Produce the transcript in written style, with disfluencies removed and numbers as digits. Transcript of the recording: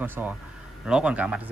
Con sò nó còn cả mặt.